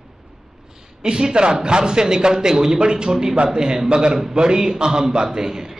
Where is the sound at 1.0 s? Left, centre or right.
Right.